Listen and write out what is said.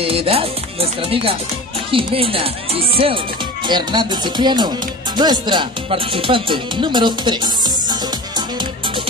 Edad, nuestra amiga Jimena Giselle Hernández Cipriano, nuestra participante número 3.